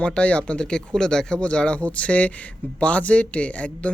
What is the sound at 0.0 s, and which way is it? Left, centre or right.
Speech, left.